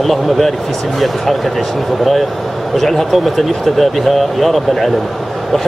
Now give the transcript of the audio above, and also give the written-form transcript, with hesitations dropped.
اللهم بارك في سلمية حركة 20 فبراير واجعلها قومة يحتذى بها يا رب العالمين.